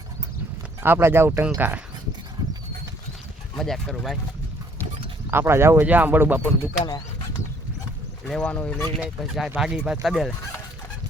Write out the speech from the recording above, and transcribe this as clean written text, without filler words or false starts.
આપણે જાવું ટંકાર. મજાક કરું ભાઈ. આપણા જવું જ્યાં બડું બાપુની દુકાને, લેવાનું એ લઈ લઈ, પછી જાય ભાગી પાછ તબેલે.